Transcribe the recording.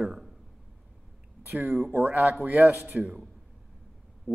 To or acquiesce to.